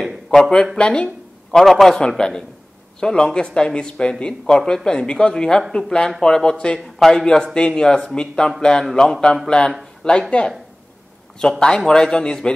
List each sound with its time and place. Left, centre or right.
0.3 s speech: centre
0.7 s a sound: centre
1.6 s a man's voice: centre
11.4 s speech: centre